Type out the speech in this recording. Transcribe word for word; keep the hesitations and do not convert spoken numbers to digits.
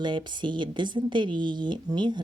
Епілепсії, дизентерії, мігрені.